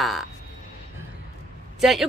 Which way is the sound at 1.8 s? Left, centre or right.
Centre.